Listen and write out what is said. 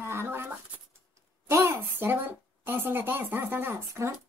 아무거나 한번 댄스! 여러분, 댄스입니다. 댄스, 댄스, 댄스, 댄스. 그러면.